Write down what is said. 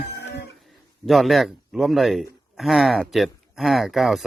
ยอดแรกรวมได้57593